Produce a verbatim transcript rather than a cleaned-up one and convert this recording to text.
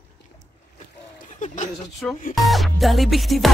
Bježat ću. Da li bih ti.